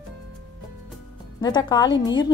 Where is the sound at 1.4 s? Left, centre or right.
Centre.